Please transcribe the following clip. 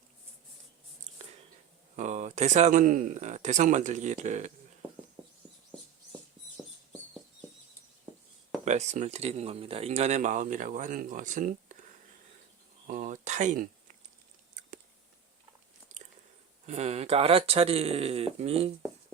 대상은 대상 만들기를 말씀을 드리는 겁니다. 인간의 마음이라고 하는 것은 타인, 그러니까 알아차림이.